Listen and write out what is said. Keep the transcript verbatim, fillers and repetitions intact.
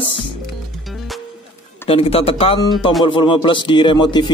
Dan kita tekan tombol volume plus di remote T V.